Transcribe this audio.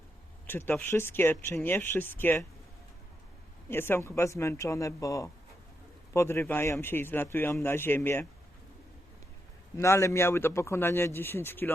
Czy to wszystkie, czy nie wszystkie? Nie są chyba zmęczone, bo podrywają się i zlatują na ziemię. No ale miały do pokonania 10 km.